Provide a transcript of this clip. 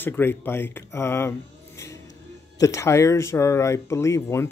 It's a great bike. The tires are, I believe,